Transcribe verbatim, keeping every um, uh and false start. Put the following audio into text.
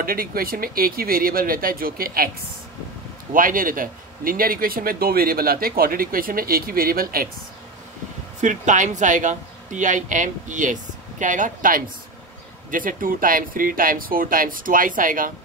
Quadratic equation में एक ही variable रहता है जो कि एक्स, वाई नहीं रहता है। लीनियर इक्वेशन में दो वेरिएबल आते हैं, क्वाड्रेटिक इक्वेशन में एक ही वेरिएबल एक्स। फिर टाइम्स आएगा, T I M E S, क्या आएगा? टाइम्स, जैसे two times, three times, four times, twice आएगा।